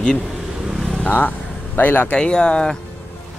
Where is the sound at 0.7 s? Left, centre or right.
Centre.